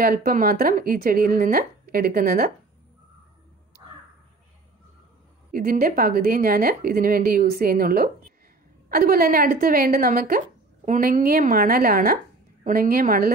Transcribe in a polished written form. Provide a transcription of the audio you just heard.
അല്പം മാത്രം ഈ ചെടിയിൽ നിന്ന് എടുക്കുന്നത്. ഇതിന്റെ പകുതി ഞാൻ ഇതിനു വേണ്ടി യൂസ് ചെയ്യുന്നുള്ളൂ. അതുപോലെ തന്നെ അടുത്ത് വേണ്ട നമുക്ക് ഉണങ്ങിയ മണലാണ്. ഉണങ്ങിയ മണൽ.